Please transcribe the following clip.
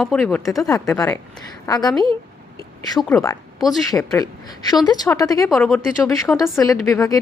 অপরিবর্তিত থাকতে পারে। আগামী শুক্রবার 25শে এপ্রিল সন্ধ্যে 6টা থেকে পরবর্তী 24 ঘন্টা সিলেট বিভাগের।